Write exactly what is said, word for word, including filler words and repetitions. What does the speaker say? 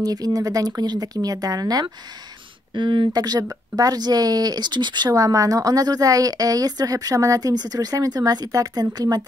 W innym wydaniu, koniecznie takim jadalnym. Mm, także bardziej z czymś przełamaną. Ona tutaj jest trochę przełamana tymi cytrusami, natomiast i tak ten klimat.